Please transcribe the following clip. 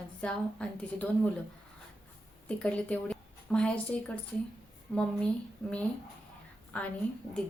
जाव आणि तिची दोन मुलं तिकडले तेवढे, माहेरच्या इकडची मम्मी, मी आणि दीदी.